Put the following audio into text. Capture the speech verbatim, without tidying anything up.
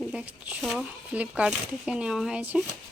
দেখছো, ফ্লিপকার্ট থেকে নেওয়া হয়েছে।